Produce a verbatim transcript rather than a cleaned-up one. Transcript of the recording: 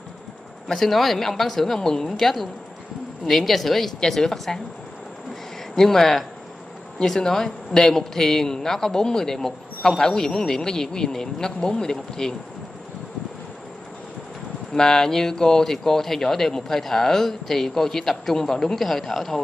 Mà sư nói thì mấy ông bán sữa mấy ông mừng muốn chết luôn. Niệm chai sữa, chai sữa phát sáng. Nhưng mà như sư nói, đề mục thiền nó có bốn mươi đề mục, không phải quý vị muốn niệm cái gì quý vị niệm, nó có bốn mươi đề mục thiền. Mà như cô thì cô theo dõi đề mục hơi thở thì cô chỉ tập trung vào đúng cái hơi thở thôi.